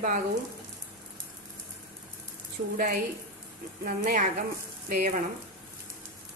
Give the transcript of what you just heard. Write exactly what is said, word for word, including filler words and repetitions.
ഭാഗവും ചൂടായി നന്നായി അകം വേവണം.